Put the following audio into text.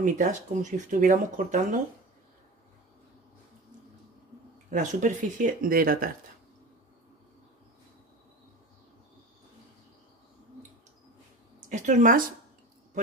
Mitad, como si estuviéramos cortando la superficie de la tarta. Esto es más por